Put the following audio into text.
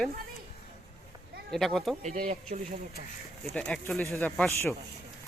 এটা কত? এটা 41,500। এটা 41,500।